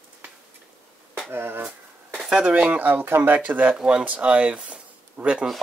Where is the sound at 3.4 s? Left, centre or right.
Right.